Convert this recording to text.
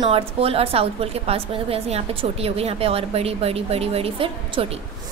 North pole और south pole के पास, मतलब जैसे यहाँ पे छोटी हो गई, यहाँ पे और बड़ी बड़ी बड़ी बड़ी, फिर छोटी।